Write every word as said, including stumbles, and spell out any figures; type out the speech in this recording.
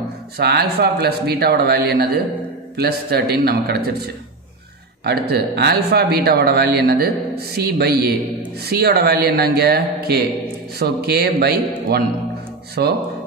So alpha plus பீட்டாவோட value என்னது? Plus thirteen நமக்கு கிடச்சிருச்சு. அடுத்து ஆல்ஃபா பீட்டாவோட வேல்யூ என்னது? சி பை ஏ. சியோட வேல்யூ என்னங்க? K. So K by one. So.